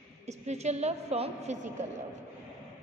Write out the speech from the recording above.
Spiritual love from physical love.